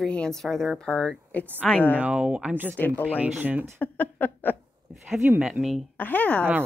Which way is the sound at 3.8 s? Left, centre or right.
Left.